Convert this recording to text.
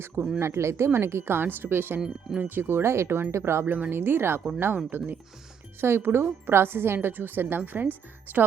తీసుకున్నట్లయితే మనకి కాన్స్టిపేషన్ నుంచి కూడా ఎటువంటి ప్రాబ్లం అనేది రాకుండా ఉంటుంది. సో ఇప్పుడు ప్రాసెస్ ఏంటో చూసేద్దాం ఫ్రెండ్స్. స్టవ్